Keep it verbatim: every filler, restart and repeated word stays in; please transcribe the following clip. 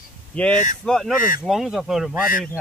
Yeah, it's like not as long as I thought it might be. About.